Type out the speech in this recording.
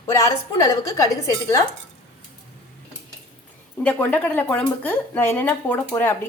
ஒரு அரை ஸ்பூன் அளவுக்கு கடுகு சேர்த்துக்கலாம். இந்த கொண்டக்கடலை குழம்புக்கு நான் என்னென்ன போட போகிறேன்.